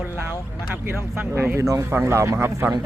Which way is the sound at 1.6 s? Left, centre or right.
Right.